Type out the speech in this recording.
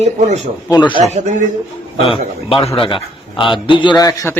1500। 1500। একসাথে নিলে 1200 টাকা। আর দুই জোড়া একসাথে।